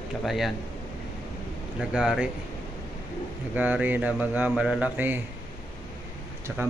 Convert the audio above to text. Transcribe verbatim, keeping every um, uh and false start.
Tsaka yan, lagari. Lagari na mga malalaki. Tsaka